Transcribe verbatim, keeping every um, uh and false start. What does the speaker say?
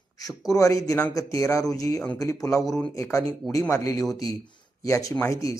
शुक्रवारी दिनांक तेरा रोजी अंकली पुलावरून एकाने उडी मारलेली होती. याची माहिती.